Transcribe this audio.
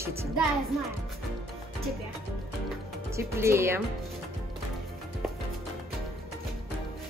Да, я знаю. Тебе. Теплее.